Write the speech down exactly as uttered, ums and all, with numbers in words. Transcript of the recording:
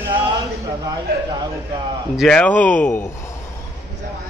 जय हो।